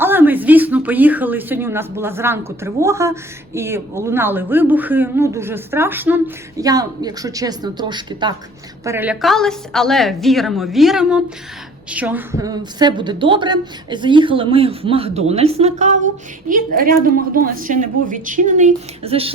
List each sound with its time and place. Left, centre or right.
0.0 s a woman's voice: centre